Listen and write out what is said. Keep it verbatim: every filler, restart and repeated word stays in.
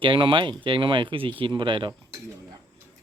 แกงหน่อไม้แกงหน่อไม้คือสิกินบ่ได้ดอก เดี๋ยวแล้ว